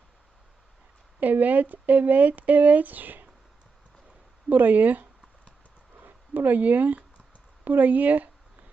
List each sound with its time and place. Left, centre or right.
1.2 s speech: right
4.4 s speech: right